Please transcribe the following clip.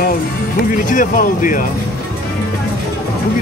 Bugün iki defa oldu ya. Bugün.